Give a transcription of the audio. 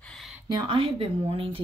Now, I have been wanting to